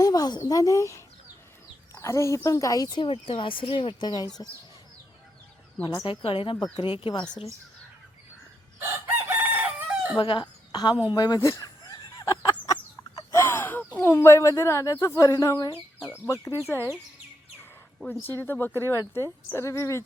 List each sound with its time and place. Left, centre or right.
0.0 s speech: left
3.0 s speech: left
6.1 s speech: left
8.8 s chicken: right
10.2 s a woman's voice: left
11.3 s a sound: left
12.4 s a sound: left
13.3 s a sound: left
14.0 s speech: left
18.2 s speech: left